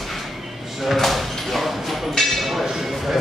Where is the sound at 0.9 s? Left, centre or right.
Centre.